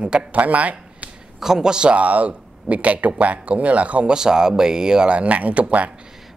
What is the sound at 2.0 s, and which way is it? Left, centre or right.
A man's voice, right.